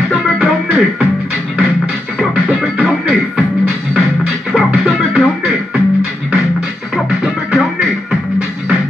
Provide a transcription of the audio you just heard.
The county. Fuck the county. Fuck the county. Fuck the county.